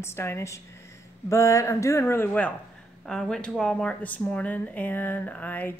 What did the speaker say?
Frankensteinish, but I'm doing really well. I went to Walmart this morning and I